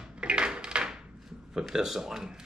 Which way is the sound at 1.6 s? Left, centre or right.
Centre.